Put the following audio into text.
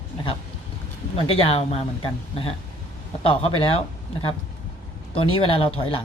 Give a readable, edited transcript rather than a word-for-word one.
นะครับ มันก็ยาวมาเหมือนกันนะฮะพอต่อเข้าไปแล้วนะครับ ตัวนี้เวลาเราถอยหลัง